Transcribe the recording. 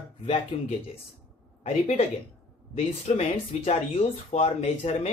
Vacuum gauges. I repeat again, the instruments which are used for measurement.